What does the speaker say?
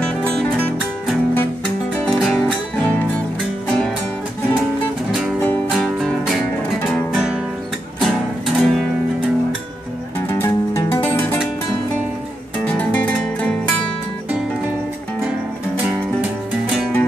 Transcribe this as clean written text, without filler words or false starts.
(no speech)